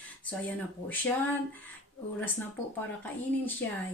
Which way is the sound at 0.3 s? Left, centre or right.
Centre.